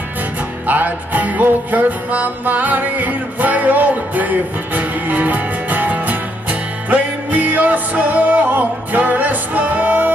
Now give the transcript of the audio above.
I'd give old Curtis my money to play all the day for me. Play me your song, Curtis Loew.